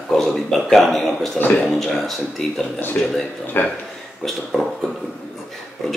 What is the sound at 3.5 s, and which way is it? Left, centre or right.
Speech, left.